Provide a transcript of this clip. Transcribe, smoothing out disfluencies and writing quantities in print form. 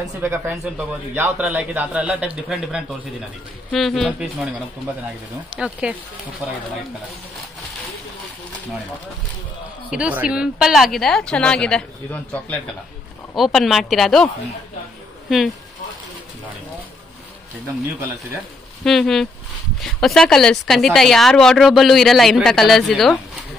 Fancy ಬೇಕಾ fancy ತಗೋದು. ಯಾವ ತರ ಲೈಕ್ ಇದೆ ಆ ತರ ಎಲ್ಲ type different different ತೋರಿಸಿದ್ದೀನಿ ಅದಕ್ಕೆ. ಇದೊಂದು ಪೀಸ್ ನೋಡಿ ಮೇಡಮ್, ತುಂಬಾ ಚೆನ್ನಾಗಿದೆ ಇದು. ಸೂಪರ್ ಆಗಿದೆ, ಲೈಟ್ ಕಲರ್ ನೋಡಿ ಮೇಡಮ್. ಇದು ಸಿಂಪಲ್ ಆಗಿದೆ, ಚೆನ್ನಾಗಿದೆ. ಇದೊಂದು chocolate colour. Open ಮಾಡ್ತೀರಾ ಅದು? ನೋಡಿ, ಎಕ್ದಮ್ ನ್ಯೂ ಕಲರ್ಸ್ ಇದೆ. ಹ್ಮ್ ಹ್ಮ್ ಹೊಸ ಕಲರ್ಸ್ ಖಂಡಿತ ಯಾರು ವಾರ್ಡ್ರೋಬಲ್ಲೂ ಇರಲ್ಲ ಇಂಥ ಕಲರ್ಸ್ ಇದು.